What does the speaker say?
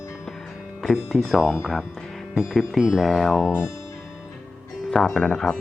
คลิปที่ 2 ครับ ในคลิปที่แล้ว ทราบไปแล้วนะครับ